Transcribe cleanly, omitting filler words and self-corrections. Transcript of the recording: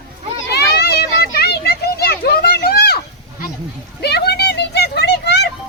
એ, એમાં કાંઈ નથી ત્યાં જોવાનું. બેહો ને નીચે થોડીક વાર.